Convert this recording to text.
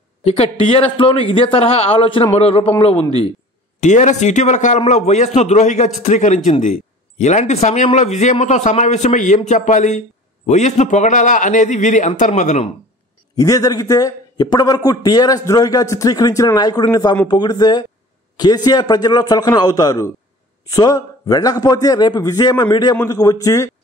ఇక టీఆర్ఎస్ లోనూ ఇదే తరహా ఆలోచన మరో రూపంలో ఉంది. టీఆర్ఎస్ ఇటీవల కాలంలో వైఎస్ను ద్రోహిగా చిత్రీకరించింది. ఇలాంటి సమయంలో విజయమ్మతో సమావేశమై ఏం చెప్పాలి, వైఎస్ను పొగడాలా అనేది వీరి అంతర్మథనం. ఇదే జరిగితే ఇప్పటి వరకు టీఆర్ఎస్ ద్రోహిగా చిత్రీకరించిన నాయకుడిని తాము పొగిడితే కేసీఆర్ ప్రజల్లో చులకన అవుతారు. సో వెళ్లకపోతే రేపు విజయమ్మ మీడియా ముందుకు వచ్చి